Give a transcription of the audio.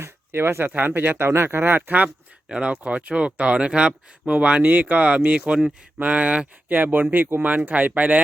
เทวสถานพญาเต่านาคราชครับ เดี๋ยวเราขอโชคต่อนะครับ เมื่อวานนี้ก็มีคนมาแก้บนพี่กุมารไข่ไปแล้ว